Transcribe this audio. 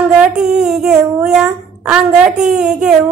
अंगठी घेऊया, अंगठी घेऊ.